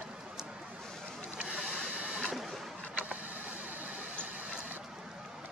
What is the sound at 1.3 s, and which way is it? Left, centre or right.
Vehicle, right.